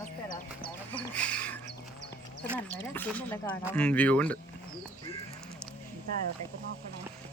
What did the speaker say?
നല്ല രസമുണ്ടല്ലോ കാണാൻ. വ്യൂ ഉണ്ട്. താഴോട്ടേക്ക് നോക്കണം.